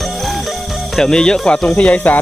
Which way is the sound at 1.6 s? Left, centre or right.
Left.